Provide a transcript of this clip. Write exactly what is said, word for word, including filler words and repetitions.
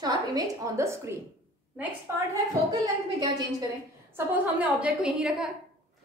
Sharp image on the screen. Next part है focal length में क्या चेंज करें। सपोज हमने ऑब्जेक्ट को यहीं रखा है।